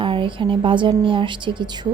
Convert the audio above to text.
আর এখানে বাজার নিয়ে আসছে কিছু।